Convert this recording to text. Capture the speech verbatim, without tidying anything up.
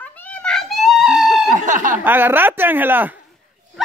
Agarrate, Ángela.